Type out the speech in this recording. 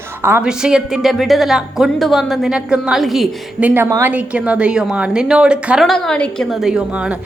ആ വിഷയത്തിന്റെ വിടുതല കൊണ്ടുവന്ന് നിനക്ക് നൽകി നിന്നെ മാനിക്കുന്ന ദൈവമാണ്, നിന്നോട് കരുണ കാണിക്കുന്ന ദൈവമാണ്.